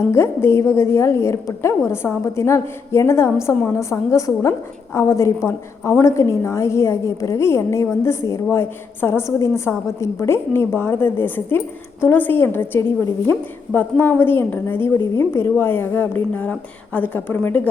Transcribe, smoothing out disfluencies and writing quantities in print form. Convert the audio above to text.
அங்கு தெய்வகதியால் ஏற்பட்ட ஒரு சாபத்தினால் எனது அம்சமான சங்கசூடன் அவதரிப்பான். அவனுக்கு நீ நாயகியாகிய பிறகு என்னை வந்து சேர்வாய். சரஸ்வதியின் சாபத்தின்படி நீ பாரத தேசத்தில் துளசி என்ற செடி வடிவையும் பத்மாவதி என்ற நதி வடிவையும் பெறுவாயாக அப்படின்னாராம். அதுக்கப்புறமேட்டு.